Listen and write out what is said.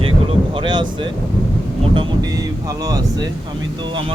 যেগুলো ঘরে আছে মোটামুটি ভালো আছে। আমি তো আমার।